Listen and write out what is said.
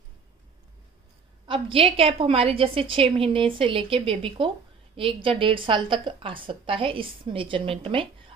अब ये कैप हमारे जैसे 6 महीने से लेके बेबी को 1 या 1.5 साल तक आ सकता है इस मेजरमेंट में।